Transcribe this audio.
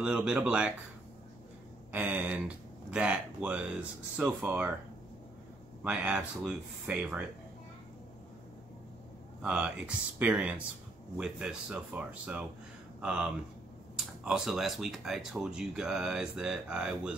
A little bit of black, and that was so far my absolute favorite experience with this so far. So also last week I told you guys that I was